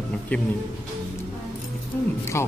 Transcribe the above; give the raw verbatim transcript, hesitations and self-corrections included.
น้ำจิ้มนี่ เข้า